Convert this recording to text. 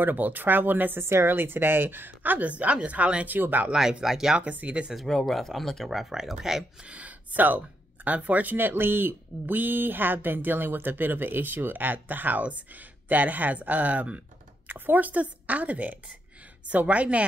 Affordable travel necessarily today. I'm just hollering at you about life. Like, y'all can see this is real rough. I'm looking rough, right? Okay. So unfortunately, we have been dealing with a bit of an issue at the house that has forced us out of it. So right now,